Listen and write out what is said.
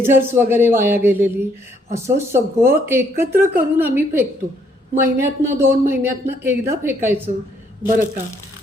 झर्स वगैरे वाया गेलेली, असं सगळं एकत्र करून आम्ही फेकतो. महिन्यातनं 2 महिन्यातनं एकदा फेकायचं बरं का.